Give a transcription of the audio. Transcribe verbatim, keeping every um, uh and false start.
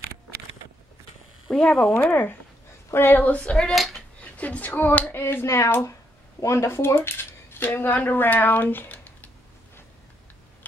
We have a winner. Tornado Lacerda. So the score is now one to four. So we've gone to round.